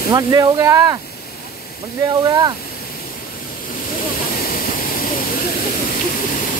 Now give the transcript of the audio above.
Mật điều kìa. Mật điều kìa.